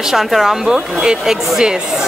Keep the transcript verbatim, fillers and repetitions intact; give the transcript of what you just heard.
Shantaram book, it exists.